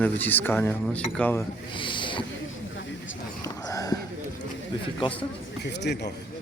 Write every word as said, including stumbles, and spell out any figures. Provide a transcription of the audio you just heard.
Wyciskania, no ciekawe. Wie viel kostet? fünfzehn.